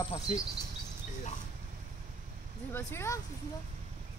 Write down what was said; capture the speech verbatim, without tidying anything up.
Passer là. C'est pas celui-là, c'est celui-là.